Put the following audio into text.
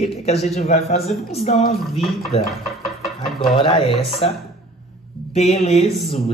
O que que a gente vai fazer? Vamos dar uma vida agora a essa belezura.